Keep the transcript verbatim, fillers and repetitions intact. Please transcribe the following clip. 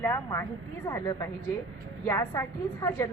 माहिती झालं पाहिजे, यासाठीच हा जन्म.